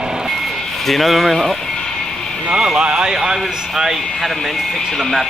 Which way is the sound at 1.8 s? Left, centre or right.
Left.